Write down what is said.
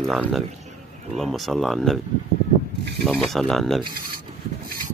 على النبي، اللهم صل على النبي، اللهم صل على النبي.